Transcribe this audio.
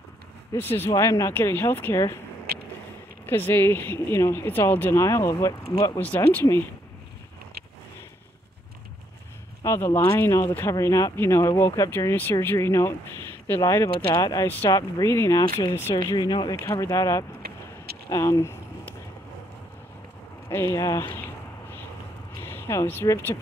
This is why I'm not getting health care, because they, you know, it's all denial of what was done to me. All the lying, all the covering up. You know, I woke up during a surgery. No, they lied about that. I stopped breathing after the surgery. No, they covered that up. I was ripped